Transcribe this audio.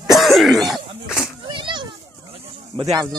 بدي.